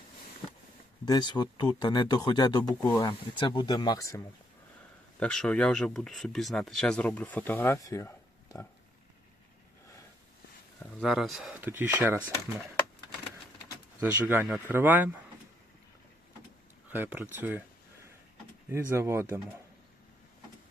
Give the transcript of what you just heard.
Десь от тут, не доходя до букви М. І це буде максимум. Так що я вже буду собі знати. Зараз зроблю фотографію. Так. Зараз тоді ще раз ми зажигання відкриваємо. Хай працює. І заводимо.